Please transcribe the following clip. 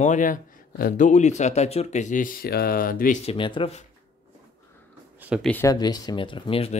Моря. До улицы Ататюрка здесь 200 метров. 150-200 метров. Между